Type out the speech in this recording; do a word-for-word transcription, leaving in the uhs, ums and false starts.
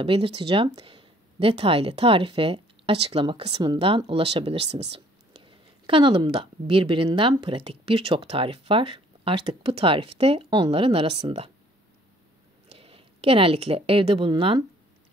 Belirteceğim. Detaylı tarife açıklama kısmından ulaşabilirsiniz. Kanalımda birbirinden pratik birçok tarif var. Artık bu tarif de onların arasında. Genellikle evde bulunan